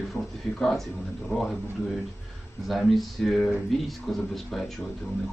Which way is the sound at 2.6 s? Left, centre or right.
Centre.